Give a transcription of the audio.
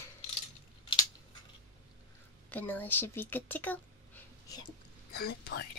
Vanilla should be good to go. Here, let me pour it.